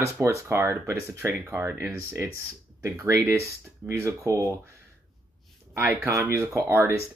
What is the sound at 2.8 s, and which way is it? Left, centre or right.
Speech, right.